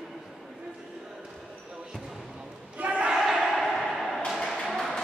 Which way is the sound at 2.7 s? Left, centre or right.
Right.